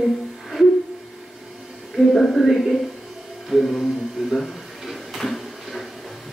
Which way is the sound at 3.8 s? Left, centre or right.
Centre.